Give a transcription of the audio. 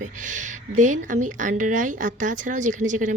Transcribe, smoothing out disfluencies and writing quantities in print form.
দেন আমি under eye আর তাছাড়াও যেখানে যেখানে।